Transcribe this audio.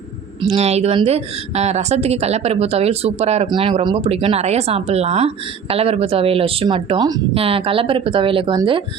இது வந்து ரசத்துக்கு கடலப்பருப்பு துவையல் சூப்பராக இருக்குங்க. எனக்கு ரொம்ப பிடிக்கும். நிறைய சாப்பிட்லாம் கடலப்பருப்பு துவையல் வச்சு மட்டும். கடலப்பருப்பு துவையலுக்கு வந்து.